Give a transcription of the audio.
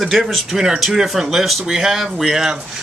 The difference between our two different lifts that we have.